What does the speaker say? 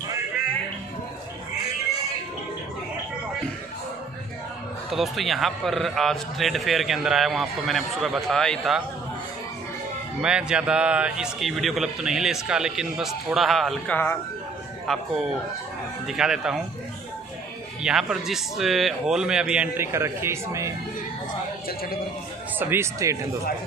तो दोस्तों यहाँ पर आज ट्रेड फेयर के अंदर आया हूँ, आपको मैंने सुबह बताया ही था। मैं ज़्यादा इसकी वीडियो क्लिप तो नहीं ले इसका, लेकिन बस थोड़ा हल्का आपको दिखा देता हूँ। यहाँ पर जिस हॉल में अभी एंट्री कर रखी है इसमें सभी स्टेट हैं दोस्तों।